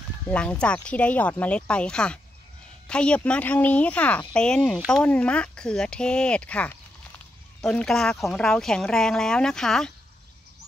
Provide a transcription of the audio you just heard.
หลังจากที่ได้หยอดเมล็ดไปค่ะ ขยับมาทางนี้ค่ะ เป็นต้นมะเขือเทศค่ะ ต้นกล้าของเราแข็งแรงแล้วนะคะ